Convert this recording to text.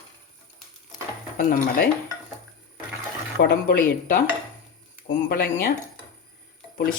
അപ്പം നമ്മുടെ കൊടംപുളിയിട്ട കുമ്പളങ്ങ.